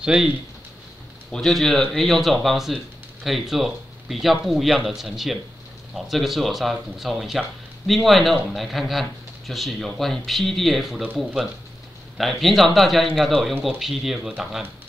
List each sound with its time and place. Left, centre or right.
0.0 s speech: centre
1.3 s speech: centre